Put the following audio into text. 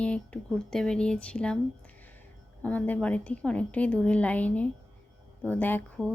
একটু ঘুরতে বেরিয়েছিলাম, আমাদের বাড়ি থেকে অনেকটাই দূরে লাইনে। তো দেখো।